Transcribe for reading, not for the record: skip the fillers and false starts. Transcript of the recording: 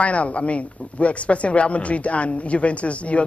Final, I mean, we're expecting Real Madrid and Juventus. You